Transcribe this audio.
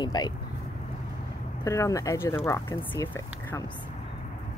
Bite. Put it on the edge of the rock and see if it comes.